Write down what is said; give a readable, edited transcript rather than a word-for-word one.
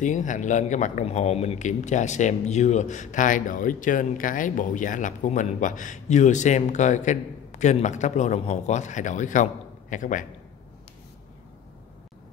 Tiến hành lên cái mặt đồng hồ mình kiểm tra xem vừa thay đổi trên cái bộ giả lập của mình và vừa xem coi cái trên mặt táp lô đồng hồ có thay đổi không ha các bạn.